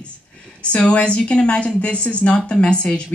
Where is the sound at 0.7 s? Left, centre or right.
Left.